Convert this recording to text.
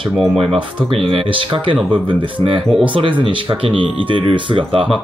も思います。特にね、仕掛けの部分ですね。もう恐れずに仕掛けにいてる姿。まあ、